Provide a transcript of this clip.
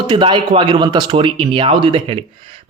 ಸ್ಫೂರ್ತಿದಾಯಕವಾಗಿರುವಂಥ story ಇನ್ಯಾವುದಿದೆ ಹೇಳಿ?